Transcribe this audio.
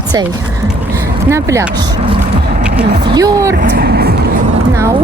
Цей на пляж, на фьорд, на.